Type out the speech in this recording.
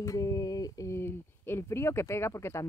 El aire, el frío que pega, porque también.